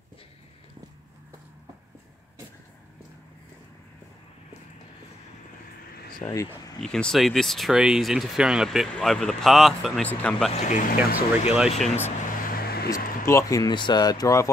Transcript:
So you can see this tree is interfering a bit over the path. That needs to come back to getting council regulations. Is blocking this driveway.